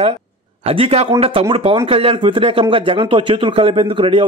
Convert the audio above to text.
అదీ కాకుండా తమ్ముడు పవన్ కళ్యాణ్కు వ్యతిరేకంగా జగన్తో చేతులు కలిపేందుకు రెడీ.